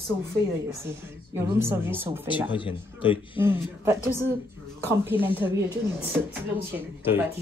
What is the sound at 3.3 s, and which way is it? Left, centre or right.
Speech, centre.